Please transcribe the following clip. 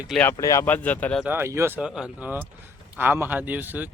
એટલે આપણે આ બાજુ જતા રહ્યા હતા. અહીંયા છે અને આ મહાદેવ છે.